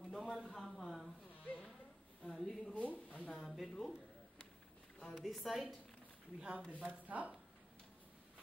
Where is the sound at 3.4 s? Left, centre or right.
Centre.